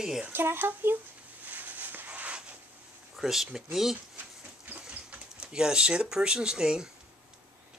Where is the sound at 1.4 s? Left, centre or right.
Right.